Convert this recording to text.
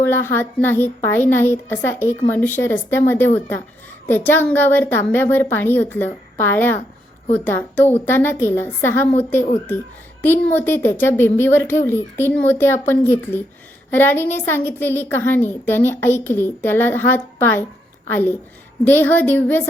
हात नाहीत, पाय नाहीत असा एक मनुष्य रस्त्यामध्ये होता. त्याच्या अंगावर तांब्याभर पाणी ओतलं. पाळ्या होता तो उताना केला. सहा मोते होती. तीन मोते त्याच्या बेंबीवर ठेवली, तीन मोते आपण घेतली. राणीने सांगितलेली कहाणी त्याने ऐकली. त्याला हात पाय आले. देह दिव्य.